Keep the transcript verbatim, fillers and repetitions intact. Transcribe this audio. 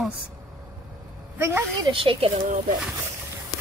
I think I need to shake it a little bit.